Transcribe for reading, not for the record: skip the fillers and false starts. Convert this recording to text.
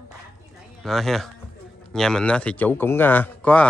Đó ha. Nhà mình thì chủ cũng có.